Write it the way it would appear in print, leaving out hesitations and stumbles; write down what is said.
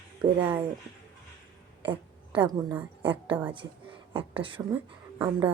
প্রায় 1টা মনে হয়, 1টা বাজে। 1টার সময় আমরা।